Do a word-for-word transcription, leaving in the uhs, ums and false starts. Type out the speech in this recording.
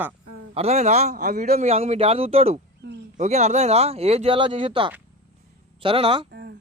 అర్థమైందా? ఆ వీడియో మీ మీ డాడీ చూస్తాడు, ఓకేనా? అర్థమైందా? ఏది చేయాలో చేసిస్తా, సరేనా?